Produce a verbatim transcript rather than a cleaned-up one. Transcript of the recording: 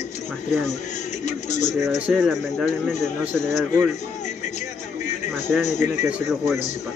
Mastriani. Porque Garcés lamentablemente no se le da el gol. Mastriani tiene que hacer los goles.